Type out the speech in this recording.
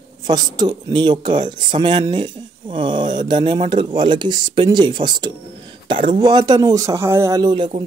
First నీ యొక్క సమయాన్ని దాన్ని ఏమంటారు, వాళ్ళకి స్పెండ్ చేయి ఫస్ట్. తర్వాత నువ్వు సహాయాలు లేకుంటే.